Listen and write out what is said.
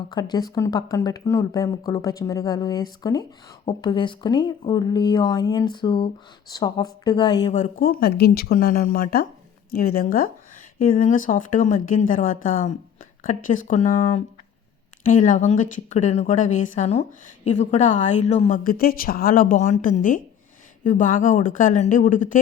Cut చేసుకుని పక్కన పెట్టుకుని ఉల్లిపాయ ముక్కలు, పచ్చిమిరకాయలు వేసుకొని, ఉప్పు వేసుకుని ఉల్లి ఆనియన్స్ సాఫ్ట్గా అయ్యే వరకు మగ్గించుకున్నాను అనమాట. ఈ విధంగా సాఫ్ట్గా మగ్గిన తర్వాత కట్ చేసుకున్న ఈ లవంగ చిక్కుడును కూడా వేసాను. ఇవి కూడా ఆయిల్లో మగ్గితే చాలా బాగుంటుంది. ఇవి బాగా ఉడకాలండి. ఉడికితే.